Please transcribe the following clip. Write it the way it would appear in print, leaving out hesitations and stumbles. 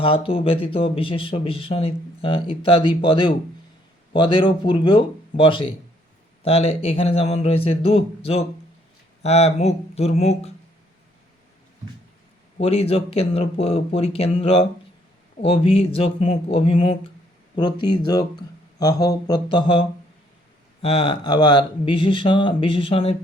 ধাতু ব্যতীত বিশেষ্য, বিশেষণ ইত্যাদি পদেরও পূর্বেও বসে। তাহলে এখানে যেমন রয়েছে দু যোগ মুখ, দুর্মুখ, পরিযোগ কেন্দ্র, পরিকেন্দ্র, অভিযোগমুখ, অভিমুখ, প্রতিযোগ অহ, প্রত্যহ। আবার বিশেষণের।